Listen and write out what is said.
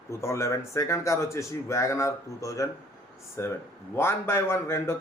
2011. Second car వచ్చేసి WagonR 2007. One by one రెండు.